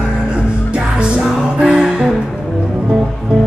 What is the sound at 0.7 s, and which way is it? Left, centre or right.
Music, centre.